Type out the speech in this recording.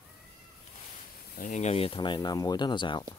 Đấy, anh em nhìn thằng này là mồi rất là dẻo.